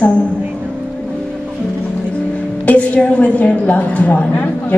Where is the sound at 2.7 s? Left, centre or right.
Left.